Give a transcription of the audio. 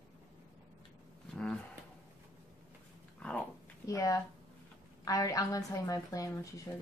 I don't. Yeah. I'm going to tell you my plan once you show.